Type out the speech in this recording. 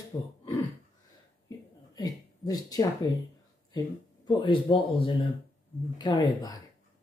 But this chap, he put his bottles in a carrier bag.